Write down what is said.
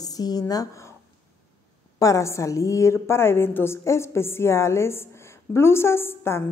Oficina, para salir, para eventos especiales, blusas también.